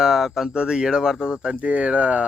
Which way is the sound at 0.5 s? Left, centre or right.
Right.